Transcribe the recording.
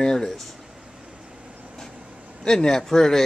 There it is. Isn't that pretty?